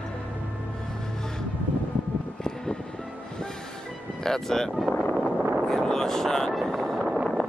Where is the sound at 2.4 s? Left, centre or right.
Centre.